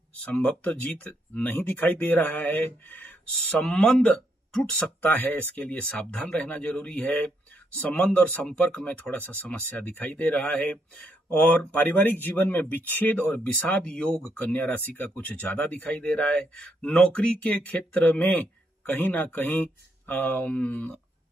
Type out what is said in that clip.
संभवतः जीत नहीं दिखाई दे रहा है। संबंध टूट सकता है, इसके लिए सावधान रहना जरूरी है। संबंध और संपर्क में थोड़ा सा समस्या दिखाई दे रहा है और पारिवारिक जीवन में विच्छेद और विषाद योग कन्या राशि का कुछ ज्यादा दिखाई दे रहा है। नौकरी के क्षेत्र में कहीं ना कहीं।